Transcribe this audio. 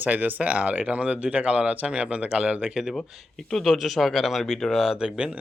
Size আছে। আর এটা আমাদের দুইটা কালার আছে, আমি আপনাদের কালার দেখিয়ে দিব। একটু ধৈর্য সহকারে আমার ভিডিওটা দেখবেন।